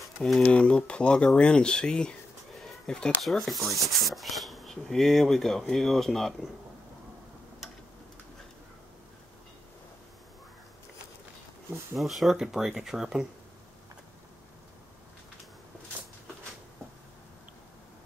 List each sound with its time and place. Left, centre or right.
0.5 s speech: centre
11.9 s speech: centre